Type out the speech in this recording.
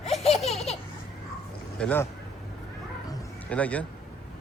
Ela. Ela gel.